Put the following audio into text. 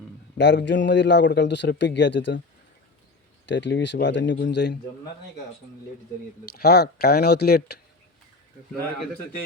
Direct जूनमध्ये लागवड करा, दुसरं पीक घ्या तिथं, त्यातली 20 बाधा निघून जाईन. जमणार नाही का आपण लेट जर घेतलं? हा, काय नाही होत लेट. नाही, आमचं ते.